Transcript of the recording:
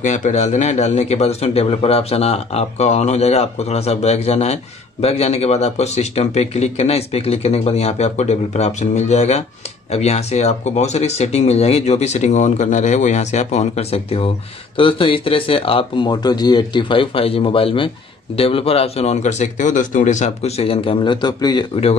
यहाँ पे डाल देना है। डालने के बाद दोस्तों डेवलपर ऑप्शन आपका ऑन हो जाएगा। आपको थोड़ा सा बैक जाना है। बैक जाने के बाद आपको सिस्टम पे क्लिक करना है। इस पे क्लिक करने के बाद यहाँ पे आपको डेवलपर ऑप्शन मिल जाएगा। अब यहाँ से आपको बहुत सारी सेटिंग मिल जाएगी, जो भी सेटिंग ऑन करना रहे वो यहाँ से आप ऑन कर सकते हो। तो दोस्तों इस तरह से आप Moto G85 5G mobile में developer option on कर सकते हो। दोस्तों वीडियो से आपको सही जानकारी मिले तो प्लीज़ वीडियो को।